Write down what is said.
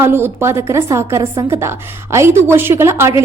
ಹಾಲು ಉತ್ಪಾದಕರ ಸಹಕಾರ ಸಂಘದ 5 ವರ್ಷಗಳ ಆಡಳಿತ.